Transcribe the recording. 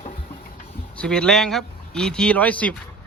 11 แรงครับ ET 110